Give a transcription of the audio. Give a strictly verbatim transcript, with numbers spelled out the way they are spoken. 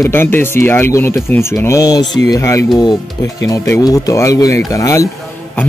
Importante, si algo no te funcionó, si ves algo pues que no te gusta o algo en el canal,